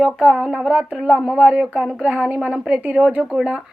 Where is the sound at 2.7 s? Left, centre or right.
Right.